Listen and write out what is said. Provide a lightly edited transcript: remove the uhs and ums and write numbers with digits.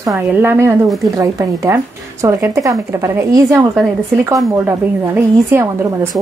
So நான் எல்லாமே வந்து ஊற்றி ட்ரை பண்ணிட்டேன். ஸோ உங்களுக்கு எடுத்து காமிக்கிற பாருங்கள், ஈஸியாக உங்களுக்கு வந்து இது சிலிக்கான் மோல்டு அப்படிங்கிறதுனால ஈஸியாக வந்துடும் அந்த.